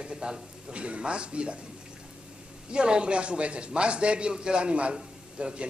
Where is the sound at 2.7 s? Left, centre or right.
Right.